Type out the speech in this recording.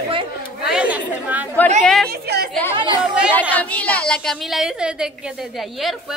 Buena semana. ¿Por qué? La Camila dice que desde ayer fue.